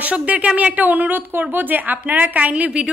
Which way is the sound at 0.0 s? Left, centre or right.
Right.